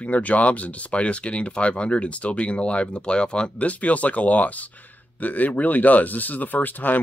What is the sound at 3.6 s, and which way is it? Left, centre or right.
Speech, left.